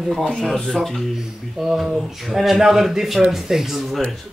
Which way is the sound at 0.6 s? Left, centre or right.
Centre.